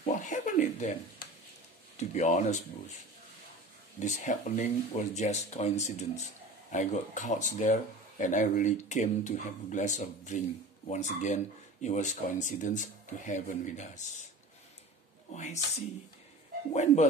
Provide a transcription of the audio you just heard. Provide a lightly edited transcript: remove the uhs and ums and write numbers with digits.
What happened then? To be honest, Bruce, this happening was just coincidence. I got caught there and I really came to have a glass of drink. Once again, it was coincidence to happen with us. Oh, I see. When was